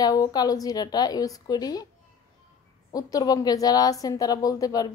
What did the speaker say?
ও কালো জিরাটা ইউজ করি। উত্তরবঙ্গের যারা আছেন তারা বলতে পারবে।